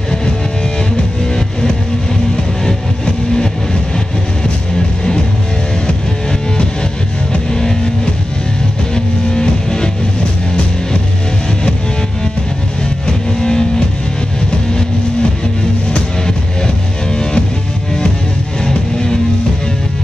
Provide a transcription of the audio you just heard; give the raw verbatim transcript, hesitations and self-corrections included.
(no speech)